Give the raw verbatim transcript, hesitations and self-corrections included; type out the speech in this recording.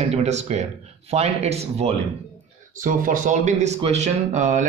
Centimeter square. Find its volume. So for solving this question, uh,